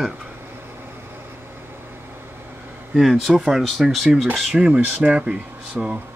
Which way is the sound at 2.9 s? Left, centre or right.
Centre.